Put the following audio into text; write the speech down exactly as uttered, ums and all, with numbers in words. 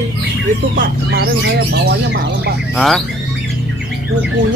Itu Pak, kemarin saya bawanya malam Pak. Hah? Kukunya.